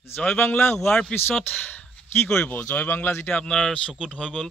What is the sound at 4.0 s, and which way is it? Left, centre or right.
Speech, left.